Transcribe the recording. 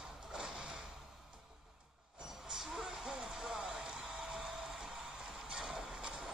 Triple frag.